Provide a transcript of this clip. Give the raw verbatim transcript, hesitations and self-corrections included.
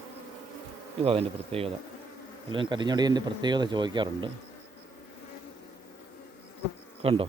ഇതതിന്റെ പ്രത്യേകത. പലരും കരിഞ്ഞൊടിയന്റെ പ്രത്യേകത ചോദിക്കാറുണ്ട്. കണ്ടോ?